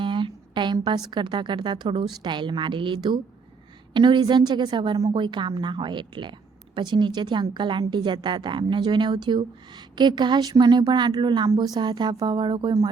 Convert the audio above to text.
Timepass કરતાં કરતાં થોડું સ્ટાઇલ મારી લીધું. એનું રીઝન છે કે સવારમાં કોઈ કામ ના હોય એટલે. પછી નીચેથી અંકલ આંટી જતા હતા, એમને જોઈને એવું થયું કે કાશ મને પણ આટલો લાંબો સાથ આપવાવાળો કોઈ.